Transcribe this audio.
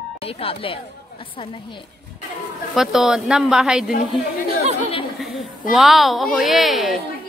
I kap le a san ahi. Photo number hai duni. Wow, a hoi e.